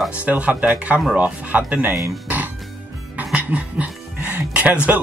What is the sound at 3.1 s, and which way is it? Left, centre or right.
Music, right.